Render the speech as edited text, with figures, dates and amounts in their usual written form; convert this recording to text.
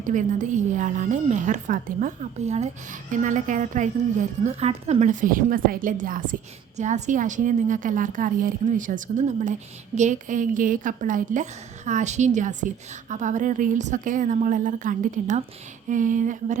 വരുന്നത് ഇയാളാണ് മെഹർ ഫാത്തിമ. അപ്പോൾ ഇയാൾ നല്ല ക്യാരക്ടറായിരിക്കും എന്ന് വിചാരിക്കുന്നു. അടുത്ത നമ്മൾ ഫേമസ് ആയിട്ടുള്ള ജാസി ആഷിനെ നിങ്ങൾക്ക് എല്ലാവർക്കും അറിയാമായിരിക്കും എന്ന് വിശ്വസിക്കുന്നു. നമ്മളെ ഗേ കപ്പിളായിട്ടുള്ള ആഷിയും ജാസിയും. അപ്പോൾ അവരെ റീൽസൊക്കെ നമ്മളെല്ലാവരും കണ്ടിട്ടുണ്ടാവും. ഇവരെ.